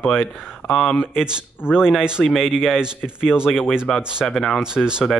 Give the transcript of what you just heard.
But it's really nicely made, you guys. It feels like it weighs about 7 ounces, so